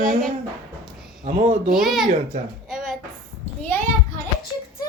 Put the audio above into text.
Ama o doğru bir yöntem. Evet. Lia'ya kare çıktı.